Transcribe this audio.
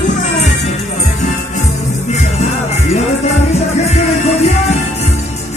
¿Y dónde está la linda gente de Coyán?